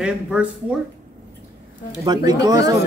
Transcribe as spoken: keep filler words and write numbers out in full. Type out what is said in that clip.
And verse four. But because of